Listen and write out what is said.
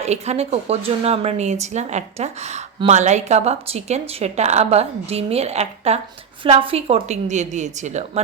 এখানে কোকোর জন্য আমরা নিয়েছিলাম একটা মালাই কাবাব চিকেন, সেটা আবার ডিমের একটা ফ্লাফি কোটিং দিয়ে দিয়েছিল।